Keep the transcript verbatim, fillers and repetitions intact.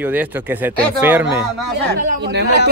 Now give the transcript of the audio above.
De esto que se te enferme. No, no, no,